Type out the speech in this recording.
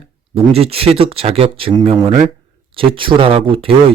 농지 취득 자격 증명원을 제출하라고 되어